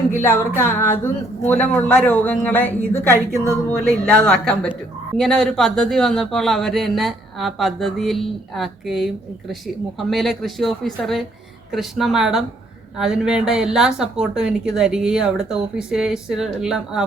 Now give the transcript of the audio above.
എങ്കിൽ അവർക്ക് അതും മൂലമുള്ള രോഗങ്ങളെ ഇത് കഴിക്കുന്നത് പോലെ ഇല്ലാതാക്കാൻ പറ്റും. ഇങ്ങനെ ഒരു പദ്ധതി വന്നപ്പോൾ അവർ എന്നെ ആ പദ്ധതിയിൽ ആക്കുകയും മുഹമ്മയിലെ കൃഷി ഓഫീസർ കൃഷ്ണ മാഡം അതിനുവേണ്ട എല്ലാ സപ്പോർട്ടും എനിക്ക് തരികയും അവിടുത്തെ ഓഫീസേഴ്സിലുള്ള.